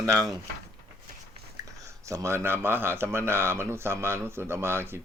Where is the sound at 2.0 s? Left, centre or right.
Right.